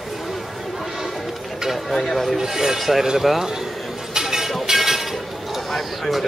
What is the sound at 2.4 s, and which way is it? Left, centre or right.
Speech, centre.